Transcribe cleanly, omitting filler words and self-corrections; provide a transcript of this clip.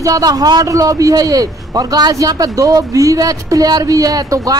ज्यादा hard lobby है ये। और गाइस यहाँ पे दो वीवैच प्लेयर भी है। तो गाइस।